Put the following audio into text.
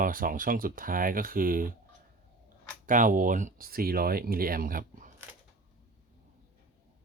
2 ช่องสุดท้ายก็คือ 9 โวลต์ 400 มิลลิแอมป์ครับ